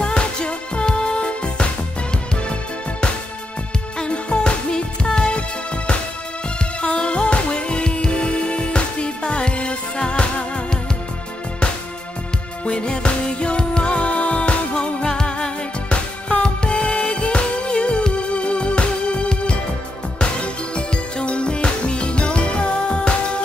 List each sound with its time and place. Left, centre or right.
0.0 s music: centre
4.0 s music: centre
6.8 s music: left
12.6 s music: centre